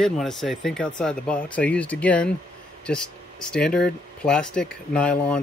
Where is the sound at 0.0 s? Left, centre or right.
Centre.